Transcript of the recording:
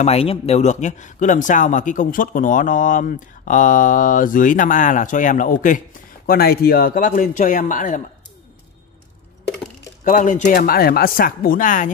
Máy nhé, đều được nhé. Cứ làm sao mà cái công suất của nó dưới 5A là cho em là ok. Con này thì các bác lên cho em mã này là, các bác lên cho em mã này là mã sạc 4A nhé.